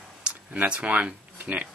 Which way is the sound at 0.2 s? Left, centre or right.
Centre.